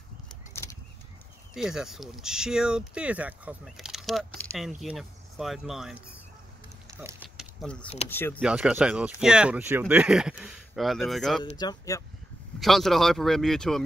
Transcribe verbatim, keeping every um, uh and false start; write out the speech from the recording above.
There's our Sword and Shield, there's our Cosmic Eclipse, and Unified Minds. Oh, one of the Sword and Shields. Yeah, I was going to say there was four Yeah. Sword and Shield there. Alright, there we go. Jump, yep. Chance at a Hyper Rare Mewtwo and